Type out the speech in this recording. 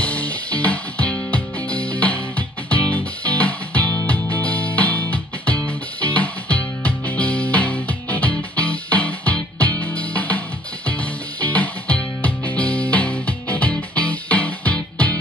(no speech)